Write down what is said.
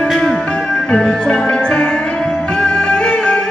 Tuổi tròn.